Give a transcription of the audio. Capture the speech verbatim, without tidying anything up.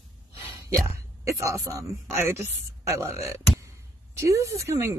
Yeah, it's awesome. I just, I love it. Jesus is coming.